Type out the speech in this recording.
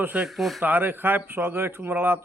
છે કે તું તારે ખાય સોગઠ મરળા.